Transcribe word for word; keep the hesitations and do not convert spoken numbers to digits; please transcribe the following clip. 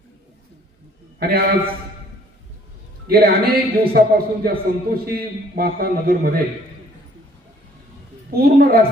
आणि आज गेल्या अनेक दिवसापासून ज्या संतोषी माता नगरमध्ये पूर्ण.